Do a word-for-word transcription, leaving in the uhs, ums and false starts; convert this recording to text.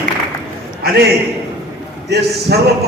आणि ते सर्व.